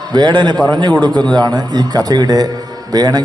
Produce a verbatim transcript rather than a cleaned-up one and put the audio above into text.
വേടന് പറഞ്ഞു കൊടുക്കുന്നതാണ് ഈ കഥയുടെ വേണമെങ്കിൽ.